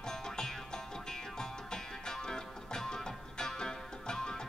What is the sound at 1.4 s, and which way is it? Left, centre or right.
Music, centre.